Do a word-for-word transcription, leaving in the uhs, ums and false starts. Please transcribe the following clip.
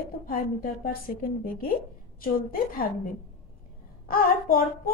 তো five metre per second বেগে চলতে থাকবে। আর পরপর।